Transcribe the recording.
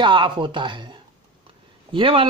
Of होता है। ये वाला।